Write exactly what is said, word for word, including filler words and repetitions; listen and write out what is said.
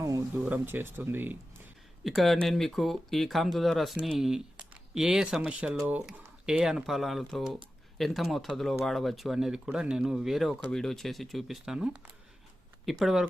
దూరం చేస్తుంది. ఇక నేను మీకు ఈ కామదుధ రస్ని ఏ ఏ సమస్యల్లో, ఏ అనుపానాలతో, ఎంత మోతాదులో వాడవచ్చు అనేది కూడా నేను వేరే ఒక వీడియో చేసి చూపిస్తాను. ఇప్పటి వరకు.